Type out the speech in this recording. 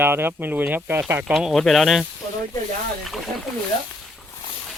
าวนะครับไม่รู้นะครับก็ฝากกล้องโอ๊ตไปแล้วนะ โดนเกี่ยวยาเลยกูลุยแล้ว